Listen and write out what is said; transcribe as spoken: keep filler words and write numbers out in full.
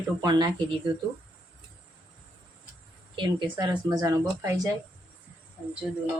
પણ નાખી દીધું હતું, કેમ કે સરસ મજાનું બફાઈ જાય અને જુદું.